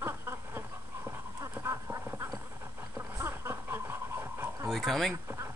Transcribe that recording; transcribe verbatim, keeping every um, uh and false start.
Are they coming?